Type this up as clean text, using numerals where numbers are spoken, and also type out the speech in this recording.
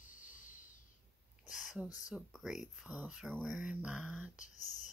So, so grateful for where I'm at. Just